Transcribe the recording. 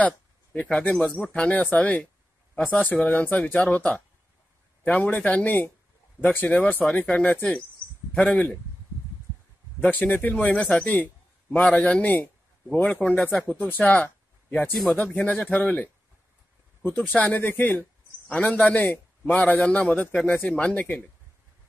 एखादे मजबूत ठाणे असावे असा शिवराजांचा विचार होता. त्यामुळे त्यांनी दक्षिणेवर स्वारी करण्याचे ठरविले. दक्षिणेतील मोहिमेसाठी महाराजांनी गोवळकोंड्याचा कुतुबशहा याची मदत घेण्याचे ठरविले. कुतुबशहाने देखील आनंदाने महाराजांना मदत करण्याचे मान्य केले.